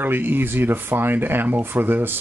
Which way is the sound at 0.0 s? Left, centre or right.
Right.